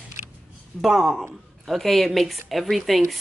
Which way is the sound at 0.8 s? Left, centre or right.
Centre.